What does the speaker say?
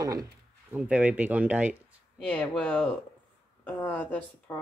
On them. I'm very big on dates. Yeah, well, that's the price.